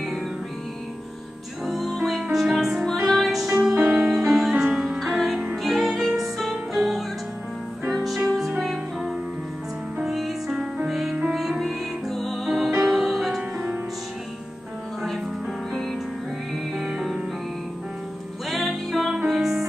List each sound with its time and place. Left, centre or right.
1.7 s music: centre
3.8 s music: centre
4.1 s music: centre
9.9 s music: centre
13.4 s music: right
15.7 s music: centre
17.0 s music: centre
18.5 s music: centre